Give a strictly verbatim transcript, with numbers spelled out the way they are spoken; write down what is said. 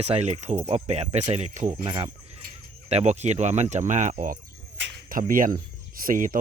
ใส่เลขธูปเอาแปดไปใส่เลขธูปนะครับ แต่บ่คิดว่ามันจะมาออก ทะเบียนสี่โต